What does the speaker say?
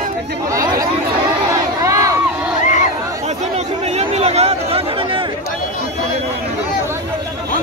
ऐसे नौकरी नहीं मिलेगा तो क्या करेंगे?